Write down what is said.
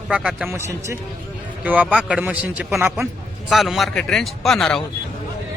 प्रकारच्या मशीनची किंवा बाकड मशीनची पण आपण चालू मार्केट रेंज पाहणार आहोत.